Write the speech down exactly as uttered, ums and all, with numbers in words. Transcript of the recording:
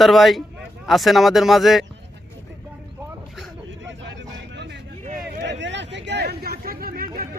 ভাই আছেন আমাদের মাঝে।